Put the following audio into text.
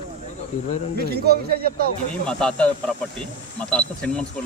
మీకు ఇంకో విషయం చెప్తా. ఇది మా తాత ప్రాపర్టీ. మా తాత సినిమా స్కూల్.